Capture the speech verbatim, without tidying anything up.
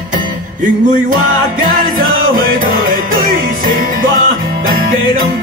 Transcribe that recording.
因为我佮你做伙，就会对心肝，大家拢。